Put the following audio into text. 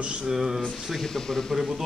Психіка перебудова.